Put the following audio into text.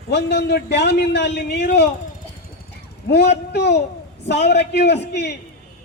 ಒಂದೊಂದು ಡ್ಯಾಮಿಂದ ಅಲ್ಲಿ ನೀರು 30,000 ಕ್ಯೂಸೆಕ್.